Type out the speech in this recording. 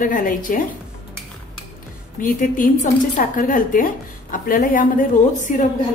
घालायची आहे. मी इथे 3 चमचे साखर घालते. आपल्याला यामध्ये रोज सिरप.